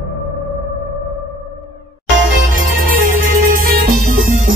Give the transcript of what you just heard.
(no speech)